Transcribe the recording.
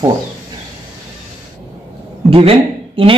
4. Given in a